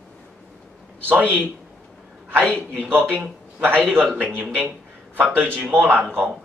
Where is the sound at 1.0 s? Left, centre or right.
Right.